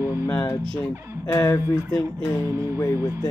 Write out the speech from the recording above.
Imagine everything anyway with